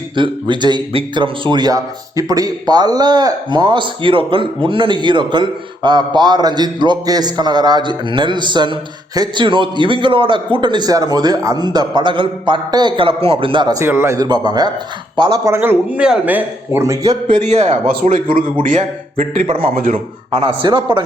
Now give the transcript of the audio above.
விஜய், விக்ரம், சூர்யா இப்படி பல மாஸ் ஹீரோக்கள், முன்னணி ஹீரோக்கள், ப ரஞ்சித், லோகேஷ் கனகராஜ், நெல்சன், ஹெச் வினோத் இவங்களோட கூட்டணி சேரும்போது அந்த படங்கள் பட்டைய கிளப்பும் அப்படின்னு தான் ரசிகர்கள்லாம் எதிர்பார்ப்பாங்க. பல படங்கள் உண்மையாலுமே ஒரு மிகப்பெரிய வசூலை கொடுக்கக்கூடிய வெற்றி படமாக அமைஞ்சிடும். ஆனால் சில படங்கள்